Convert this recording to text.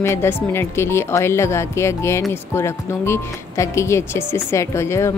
मैं 10 मिनट के लिए ऑयल लगा के अगेन इसको रख दूँगी ताकि ये अच्छे से सेट हो जाए। और।